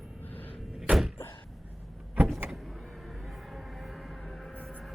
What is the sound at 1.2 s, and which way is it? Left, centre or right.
Door, left.